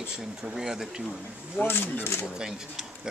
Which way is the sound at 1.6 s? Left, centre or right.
Left.